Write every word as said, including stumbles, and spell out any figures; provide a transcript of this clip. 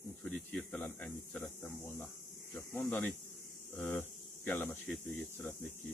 Úgyhogy így hirtelen ennyit szerettem volna csak mondani. Kellemes hétvégét szeretnék kívánni.